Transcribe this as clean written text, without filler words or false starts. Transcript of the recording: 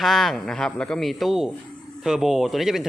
างๆนะครับ แล้วก็มีตู้เทอร์โบตัวนี้จะเป็น